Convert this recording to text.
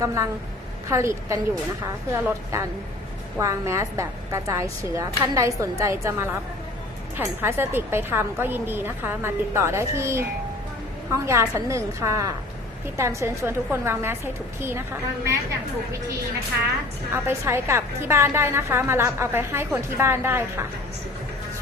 กำลังผลิตกันอยู่นะคะ เพื่อลดการ วางแมสแบบกระจายเชื้อ ท่านใดสนใจจะมารับ แผ่นพลาสติกไปทำก็ยินดีนะคะ มาติดต่อได้ที่ ห้องยาชั้น1ค่ะ พี่แตมเชิญชวนทุกคนวางแมสให้ถูกที่นะคะ วางแมสอย่างถูกวิธีนะคะ เอาไปใช้กับที่บ้านได้นะคะ มารับเอาไปให้คนที่บ้านได้ค่ะ